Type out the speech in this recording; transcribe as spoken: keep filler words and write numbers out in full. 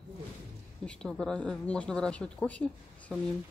И что, можно выращивать кофе самим?